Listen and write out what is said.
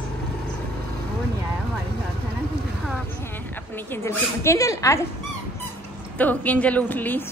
वो नहीं आया हमारे साथ, है ना? हाँ। हैं अपनी किंजल के, किंजल आ जा। तो किंजल उठ ली।